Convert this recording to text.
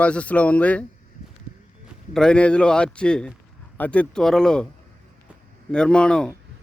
ప్రాసెస్లో ఉంది. డ్రైనేజీలో ఆర్చి అతి త్వరలో నిర్మాణం.